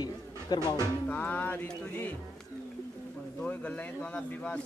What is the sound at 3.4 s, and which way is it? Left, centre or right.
Speech, centre.